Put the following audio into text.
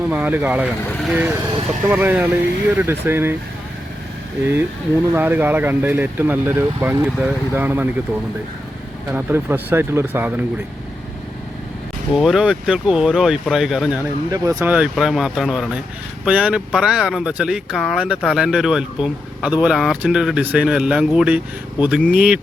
നാല് കാള കണ്ടു. എനിക്ക് സത്യം പറഞ്ഞു കഴിഞ്ഞാൽ ഈ ഒരു ഡിസൈന് ഈ 3-4 കാള കണ്ടതിൽ ഏറ്റവും നല്ലൊരു ഭംഗി ഇതാണെന്ന് എനിക്ക് തോന്നുന്നുണ്ട്. കാരണം അത്രയും ഫ്രഷ് ആയിട്ടുള്ളൊരു സാധനം കൂടി. ഓരോ വ്യക്തികൾക്കും ഓരോ അഭിപ്രായം. കാരണം ഞാൻ എന്റെ പേഴ്സണൽ അഭിപ്രായം മാത്രമാണ് പറയണത്. ഇപ്പോൾ ഞാൻ പറയാൻ കാരണം എന്താ വെച്ചാൽ ഈ കാളന്റെ തലേന്റെ ഒരു വലിപ്പവും അതുപോലെ ആർച്ചിന്റെ ഒരു ഡിസൈനും എല്ലാം കൂടി ഒതുങ്ങി.